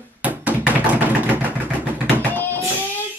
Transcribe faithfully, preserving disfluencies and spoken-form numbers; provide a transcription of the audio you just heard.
It's